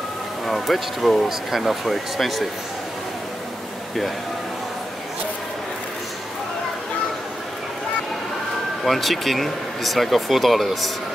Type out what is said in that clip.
Vegetables kind of expensive. Yeah. One chicken is like a $4.